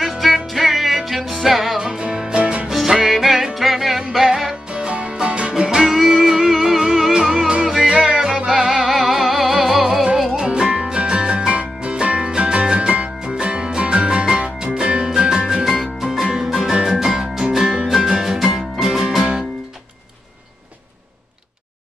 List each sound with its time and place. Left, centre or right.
0.0 s music: centre
1.8 s music: centre
2.9 s music: centre
4.6 s music: right
6.2 s music: centre
10.3 s music: centre
13.2 s music: centre